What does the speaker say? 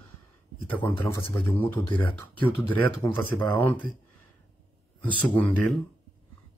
I ta kontra N fasiba dja un utru diretu. Ki utru diretu ku N fasiba aonti, N sugundil,